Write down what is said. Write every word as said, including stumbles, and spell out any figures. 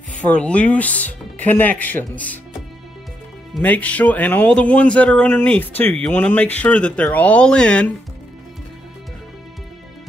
for loose connections. Make sure, and all the ones that are underneath too, you wanna make sure that they're all in.